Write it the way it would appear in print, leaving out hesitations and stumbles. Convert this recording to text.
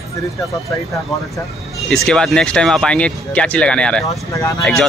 Series का सब सही था, बहुत अच्छा। इसके बाद नेक्स्ट टाइम आप आएंगे क्या चीज़ लगाने आ रहा है? एग्जॉस्ट लगाना है।